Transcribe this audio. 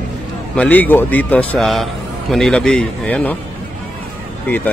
Maligo dito sa Manila Bay. Ayan, no? Kita.